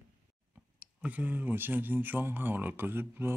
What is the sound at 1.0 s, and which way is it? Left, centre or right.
Speech, right.